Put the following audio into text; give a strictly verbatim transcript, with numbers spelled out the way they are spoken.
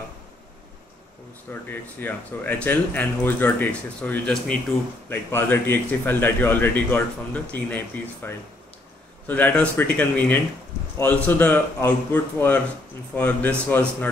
Host dot T X T, yeah, so H L and host dot T X T. So you just need to like pass the T X T file that you already got from the clean I Ps file. So that was pretty convenient. Also the output for, for this was not